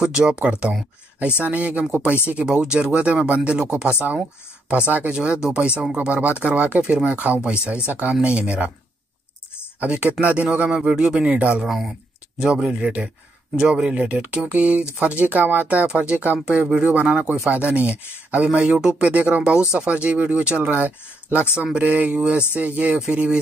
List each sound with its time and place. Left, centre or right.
0.0 s speech: centre
9.8 s speech: right
11.6 s speech: centre
14.0 s speech: right
17.5 s speech: right
18.7 s speech: centre